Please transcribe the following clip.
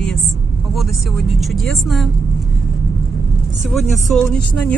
Лес. Погода сегодня чудесная. Сегодня солнечно, не